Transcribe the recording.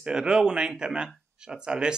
Rău înaintea mea și ați ales.